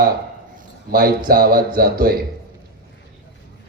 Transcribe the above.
माईकचा आवाज जातोय.